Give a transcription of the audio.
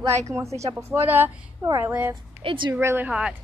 Like Wesley Chapel, Florida, where I live. It's really hot.